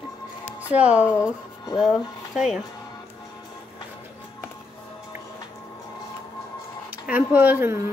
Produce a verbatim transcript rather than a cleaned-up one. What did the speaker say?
So, well, so yeah. I'm putting some.